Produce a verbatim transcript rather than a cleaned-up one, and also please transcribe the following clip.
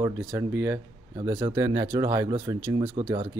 और डिसेंट भी है। आप देख सकते हैं natural high gloss finishing में इसको तैयार किया।